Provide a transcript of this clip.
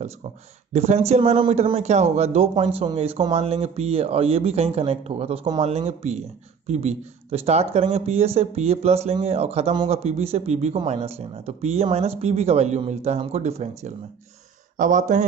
को। Differential manometer में क्या होगा, दो पॉइंट्स होंगे, इसको मान लेंगे PA और ये भी कहीं कनेक्ट होगा तो उसको मान लेंगे PA PB। तो स्टार्ट करेंगे PA से, PA plus लेंगे और ख़त्म होगा PB से, PB को माइनस लेना है, तो PA minus PB का वैल्यू मिलता है हमको डिफरेंशियल में। अब आते हैं।